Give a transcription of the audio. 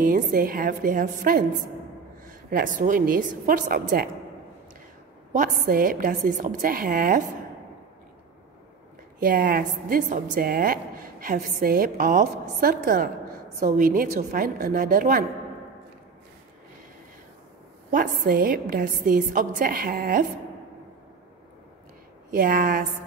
Means they have their friends. Let's look in this first object. What shape does this object have? Yes, this object have shape of circle. So we need to find another one. What shape does this object have? Yes,